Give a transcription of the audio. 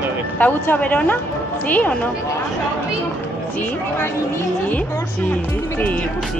¿Te ha gustado Verona? ¿Sí o no? Sí. Sí, sí, sí.